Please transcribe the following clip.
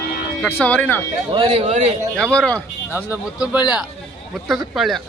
ಕಟ್ಸೋ ವರಿನಾ? ಓರಿ ಓರಿ. ಯಾವೂರು? ನಮ್ದು ಮುತ್ತುಂಬಳ್ಯ. ಮುತ್ತುಗತ್ಪಾಳ್ಯ.